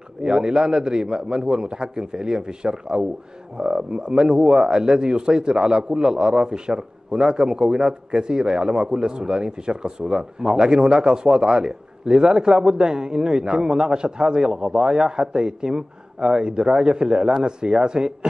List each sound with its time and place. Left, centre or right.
0.2 s speech: right